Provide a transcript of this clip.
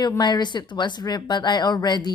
My receipt was ripped, but I already